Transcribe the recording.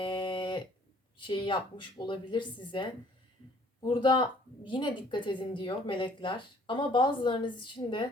Şeyi yapmış olabilir size. Burada yine dikkat edin diyor melekler. Ama bazılarınız için de